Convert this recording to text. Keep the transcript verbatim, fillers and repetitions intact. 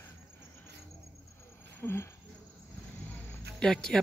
E aqui a